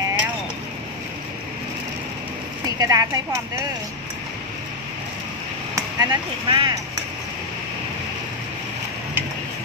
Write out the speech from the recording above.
ว สีกระดาษใส่พร้อมเด้อ อันนั้นเผ็ดมาก